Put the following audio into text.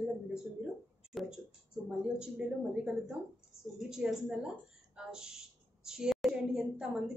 గారి వీడియోస్లో మీరు చూడొచ్చు. సో మళ్ళీ వచ్చే వీడియోలో మళ్ళీ కలుద్దాం. సో మీరు చేయాల్సిందల్లా షేర్ చేయండి, ఎంతమంది.